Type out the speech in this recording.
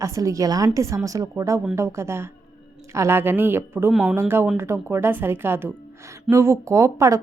అసలు ఎలాంటి సమస్యలు కూడా ఉండవు కదా. అలాగని ఎప్పుడూ మౌనంగా ఉండటం కూడా సరికాదు. నువ్వు కోప్పడ.